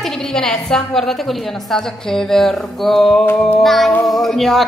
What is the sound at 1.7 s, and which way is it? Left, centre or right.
Music, centre.